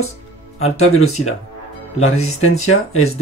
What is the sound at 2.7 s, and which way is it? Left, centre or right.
Speech, left.